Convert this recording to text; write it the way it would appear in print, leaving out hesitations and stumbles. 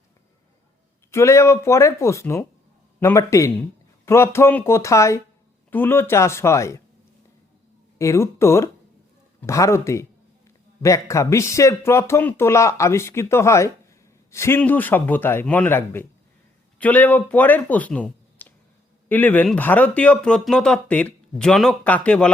চলে যাব পরের প্রশ্ন নাম্বার 10, প্রথম কোথায় তুলো চাষ হয়? এর উত্তর ভারতে। ব্যাখ্যা, বিশ্বের প্রথম তোলা আবিষ্কৃত হয় সিন্ধু সভ্যতায়, মনে রাখবে। চলে যাব পরের প্রশ্ন 11, ভারতীয় প্রত্নতত্ত্বের জনক কাকে বলা?